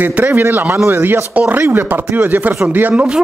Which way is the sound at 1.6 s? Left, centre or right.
Right.